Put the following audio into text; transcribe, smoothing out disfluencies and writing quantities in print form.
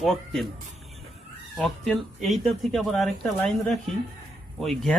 Octal এইটা থেকে আবার আরেকটা লাইন রাখি ওই।